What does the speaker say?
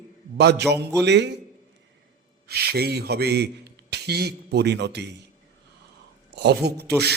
বা জঙ্গলে, সেই হবে ঠিক পরিণতি। অভুক্ত।